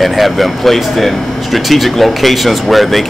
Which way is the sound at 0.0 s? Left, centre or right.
Centre.